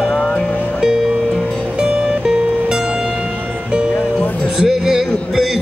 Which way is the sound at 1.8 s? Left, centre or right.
Centre.